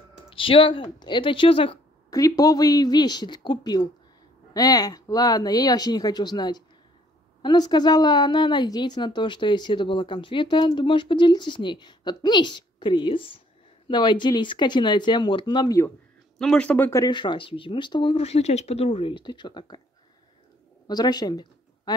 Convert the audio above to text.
Чё? Это чё за криповые вещи ты купил? Ладно, я вообще не хочу знать. Она сказала, она надеется на то, что если это была конфета, ты можешь поделиться с ней. Заткнись, Крис. Давай делись, скотина, я тебе морду набью. Ну мы же с тобой кореша, Сьюзи. Мы с тобой в прошлой части подружились. Ты чё такая? Возвращаемся.